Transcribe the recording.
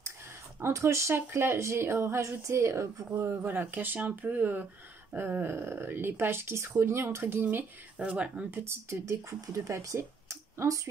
Entre chaque, là, j'ai rajouté pour voilà, cacher un peu les pages qui se relient, entre guillemets, voilà, une petite découpe de papier. Ensuite,